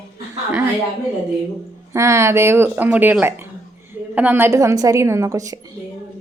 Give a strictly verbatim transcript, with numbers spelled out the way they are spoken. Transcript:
ആ, ദേവു, മുടിയുള്ള. അത് നന്നായിട്ട് സംസാരിക്കുന്നു കൊച്ച്.